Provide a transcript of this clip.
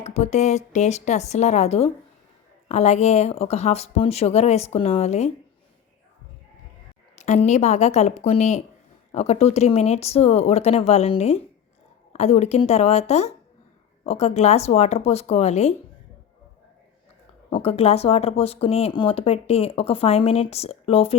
లేకపోతే టేస్ట్ అస్సలు రాదు. అలాగే ఒక half spoon sugar వేసుకోవాలి. అన్నీ బాగా కలుపుకొని ఒక 2-3 మినిట్స్ ఉడకనివ్వాలండి. అది ఉడికిన తర్వాత ఒక గ్లాస్ వాటర్ పోసుకోవాలి. ఒక గ్లాస్ వాటర్ పోసుకుని మూత పెట్టి ఒక 5 మినిట్స్ లో.